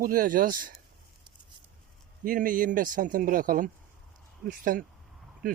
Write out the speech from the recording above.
Budayacağız. 20-25 santim bırakalım. Üstten düz.